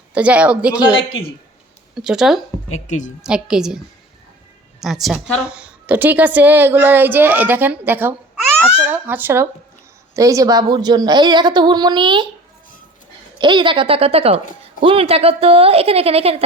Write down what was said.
তো যাই হোক দেখি। 1 KG. Total 1 KG. 1 KG. আচ্ছা, তো ঠিক আছে। এগুলোর এই যে দেখেন, দেখাও, হাত সরাও, হাত সরাও। তো এই যে বাবুর জন্য, এই দেখো তো হুরমণি, এই যে তাকাও তাকাও তাকাও হুরমণি, তাকাও তো, এখানে এখানে এখানে।